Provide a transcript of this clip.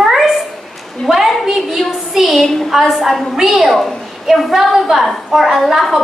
First, when we view sin as unreal, irrelevant, or a laughable.